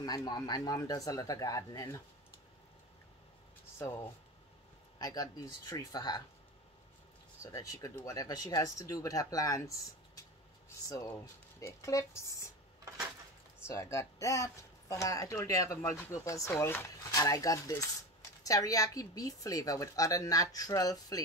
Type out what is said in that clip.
My mom does a lot of gardening. So I got these three for her so that she could do whatever she has to do with her plants. So they're clips. So I got that for her. I told you I have a multi-purpose haul, and I got this teriyaki beef flavor with other natural flavors.